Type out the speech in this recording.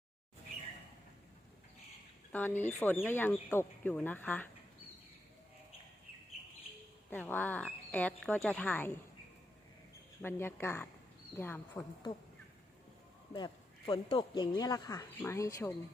ตอนนี้ฝนก็ยังตกอยู่นะคะ แต่ว่าแอดก็จะถ่าย บรรยากาศยามฝนตก แบบฝนตกอย่างนี้แหละค่ะ มาให้ชม